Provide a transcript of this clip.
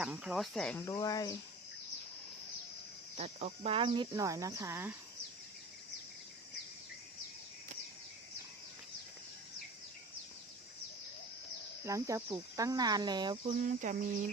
สังเคราะห์แสงด้วย ตัดออกบ้างนิดหน่อยนะคะ หลังจากปลูกตั้งนานแล้วเพิ่งจะมี